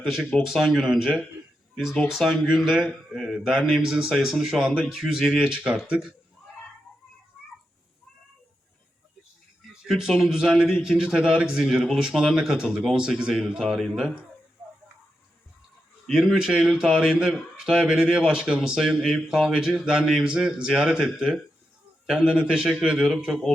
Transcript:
Yaklaşık 90 gün önce. Biz 90 günde derneğimizin sayısını şu anda 207'ye çıkarttık. KÜTSO'nun düzenlediği ikinci tedarik zinciri buluşmalarına katıldık 18 Eylül tarihinde. 23 Eylül tarihinde Kütahya Belediye Başkanımız Sayın Eyüp Kahveci derneğimizi ziyaret etti. Kendilerine teşekkür ediyorum. Çok